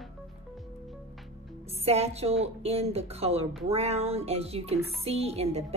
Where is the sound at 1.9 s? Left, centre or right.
Right.